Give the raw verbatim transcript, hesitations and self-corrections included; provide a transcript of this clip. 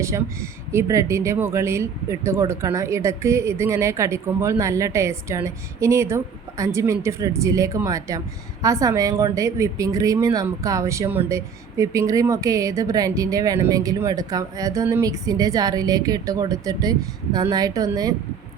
ശേഷം ഈ ബ്രെഡിന്റെ മുകളിൽ ഇട്ട് കൊടുക്കണം. ഇടയ്ക്ക് ഇതിങ്ങനെ കടിക്കുമ്പോൾ നല്ല ടേസ്റ്റാണ്. ഇനി ഇതും അഞ്ച് മിനിറ്റ് ഫ്രിഡ്ജിലേക്ക് മാറ്റാം. ആ സമയം കൊണ്ട് വിപ്പിംഗ് ക്രീം നമുക്ക് ആവശ്യമുണ്ട്. വിപ്പിംഗ് ക്രീമൊക്കെ ഏത് ബ്രാൻഡിന്റെ വേണമെങ്കിലും എടുക്കാം. അതൊന്ന് മിക്സിന്റെ ജാറിലേക്ക് ഇട്ട് കൊടുത്തിട്ട് നന്നായിട്ടൊന്ന്.